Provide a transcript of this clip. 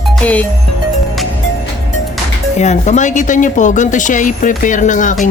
Egg. Ayan, kung makikita nyo po, ganito siya i-prepare ng aking